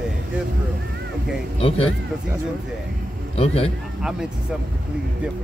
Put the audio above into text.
Israel. Okay. Okay. Because he's into that. Okay. I'm into something completely different.